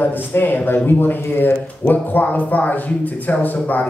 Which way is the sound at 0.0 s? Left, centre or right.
Left.